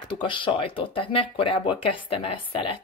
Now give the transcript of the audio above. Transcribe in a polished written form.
A sajtot, tehát mekkorából kezdtem el szelet.